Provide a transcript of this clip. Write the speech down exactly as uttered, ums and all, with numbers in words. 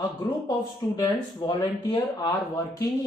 A group of students volunteer are working.